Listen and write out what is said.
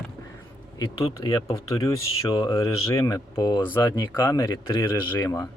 І тут я повторюсь, що режими по задній камері три режима.